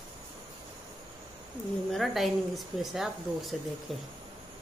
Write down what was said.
ये मेरा dining space है, आप दूर से देखें।